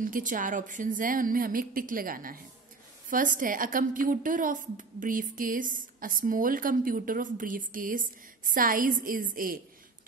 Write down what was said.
इनके चार ऑप्शंस हैं, उनमें हमें एक टिक लगाना है। फर्स्ट है a computer of briefcase, a small computer of briefcase size is a।